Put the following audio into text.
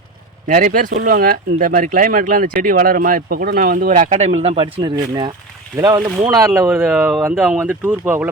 நிறைய பேர் சொல்லுவாங்க, இந்த மாதிரி கிளைமேட்லாம் இந்த செடி வளருமா? இப்போ கூட நான் வந்து ஒரு அகாடமியில் தான் படிச்சுன்னு இருக்கிறேன். இதெல்லாம் வந்து மூணாரில் ஒரு வந்து அவங்க வந்து டூர் போகக்குள்ள.